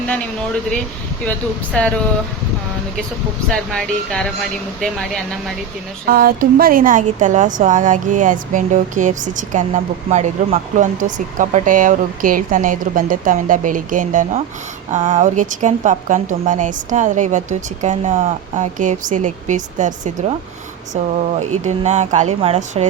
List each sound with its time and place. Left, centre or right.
3.5 s speech: centre
6.1 s a woman's voice: right